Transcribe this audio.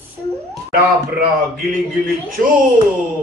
டாப்ரா கிலி கிலி சூ.